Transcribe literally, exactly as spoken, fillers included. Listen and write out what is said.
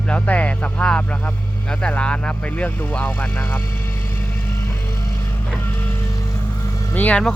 แล้วแต่สภาพนะครับ แล้วแต่ร้านนะครับ ไปเลือกดูเอากันนะครับ มีงานมา